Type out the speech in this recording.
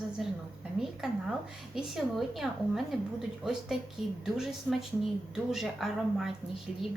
Зазирнув на мій канал. І сьогодні у мене будуть ось такі дуже смачні, дуже ароматні хлібні.